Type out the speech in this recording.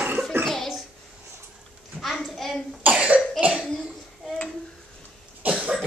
The thing is, and it.